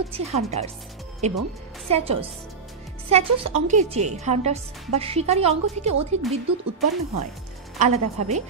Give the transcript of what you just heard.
হচ্ছে হান্টার্স এবং স্যাচস। স্যাচস অঙ্গের চেয়ে হান্টার্স বা শিকারী অঙ্গ থেকে অধিক বিদ্যুৎ উৎপন্ন হয়। আলাদাভাবে।